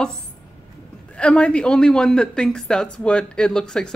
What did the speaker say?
Am I the only one that thinks that's what it looks like?